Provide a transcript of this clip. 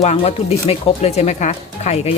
วางวัตถุดิบไม่ครบเลยใช่ไหมคะ ไข่ก็